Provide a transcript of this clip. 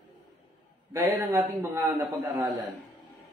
Gaya ng ating mga napag-aralan,